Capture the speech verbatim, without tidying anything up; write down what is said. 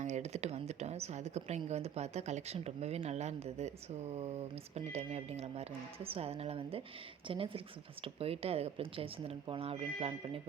நாங்கள் எடுத்துகிட்டு வந்துட்டோம். ஸோ அதுக்கப்புறம் இங்கே வந்து பார்த்தா கலெக்ஷன் ரொம்பவே நல்லா இருந்தது. ஸோ மிஸ் பண்ணிட்டோமே அப்படிங்கிற மாதிரி இருந்துச்சு. ஸோ அதனால் வந்து சென்னை சில்க்ஸ் ஃபஸ்ட்டு போயிட்டு அதுக்கப்புறம் ஜெயச்சந்திரன் போகலாம் அப்படின்னு பிளான் பண்ணி.